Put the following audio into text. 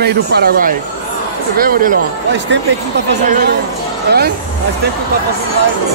Aí do Paraguai. Tudo bem, Murilão? Faz tempo aí que não tá fazendo live. Hã? Faz tempo que não tá fazendo live.